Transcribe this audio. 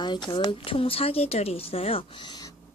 가을, 겨울 총 4계절이 있어요.